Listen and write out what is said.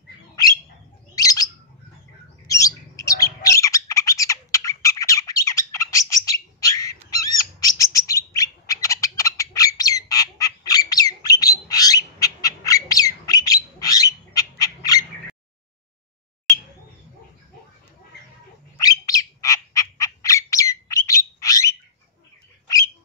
(no speech)